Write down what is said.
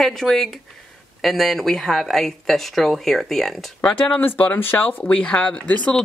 Hedwig, and then we have a Thestral here at the end. Right down on this bottom shelf, we have this little